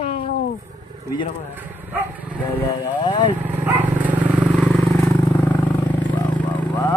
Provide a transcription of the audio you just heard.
Video na ko ha. Lalay. Wow, wow, wow.